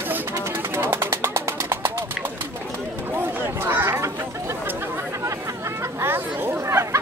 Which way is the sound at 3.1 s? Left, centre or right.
Right.